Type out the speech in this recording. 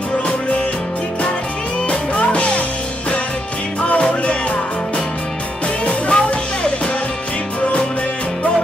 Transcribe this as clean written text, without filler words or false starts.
Rolling. You gotta keep rolling. Gotta keep Oh yeah. Keep rolling, baby. Gotta keep rolling.